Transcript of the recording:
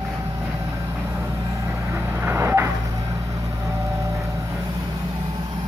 (no speech)